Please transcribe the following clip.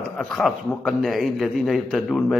الأشخاص مقنعين الذين يرتدون.